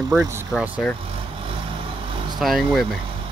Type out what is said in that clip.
Bridges across there. Just hang with me.